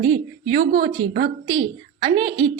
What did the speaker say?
મંદિર યુગોથી ભક્તિ અને.